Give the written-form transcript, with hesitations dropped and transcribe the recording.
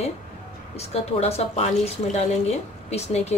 इसका थोड़ा सा पानी इसमें डालेंगे पीसने के।